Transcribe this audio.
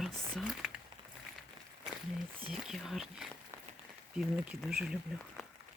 Краса. Дивіться, які гарні. Півники дуже люблю.